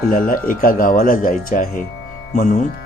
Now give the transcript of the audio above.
आपल्याला एका गावाला जायचे आहे, म्हणून.